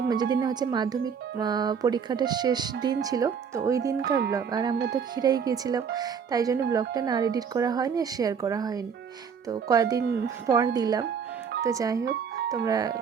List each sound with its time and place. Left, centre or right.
0.1 s speech: centre